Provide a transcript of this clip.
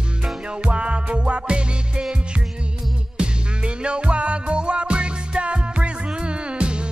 Me no want go a penitentiary. Me no want go a Brixton prison.